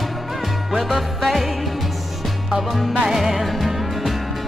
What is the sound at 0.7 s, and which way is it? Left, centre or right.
Music, centre.